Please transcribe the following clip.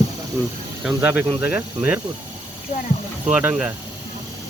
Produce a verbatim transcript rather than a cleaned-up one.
হুম, এখন যাবে কোন জায়গায়? মেহেরপুর, চুয়াডাঙ্গা।